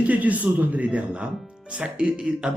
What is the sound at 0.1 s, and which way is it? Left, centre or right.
Speech, right.